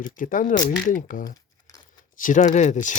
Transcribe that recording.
이렇게 따느라고 힘드니까 지랄해야 돼.